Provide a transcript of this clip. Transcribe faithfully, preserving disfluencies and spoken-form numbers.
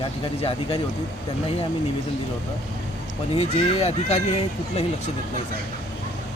या ठिकाणी जे अधिकारी होते त्यांनाही आम्ही निवेदन दिलं होतं, पण हे जे अधिकारी आहे कुठलंही लक्ष देत नाही साहेब.